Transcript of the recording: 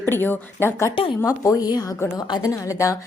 எப்படியோ நான் கட்டாயமா போயே ஆகணும், அதனாலதான்.